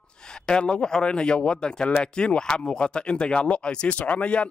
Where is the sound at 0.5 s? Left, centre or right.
Centre.